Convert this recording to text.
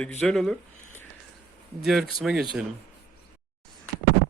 Güzel olur. Diğer kısma geçelim.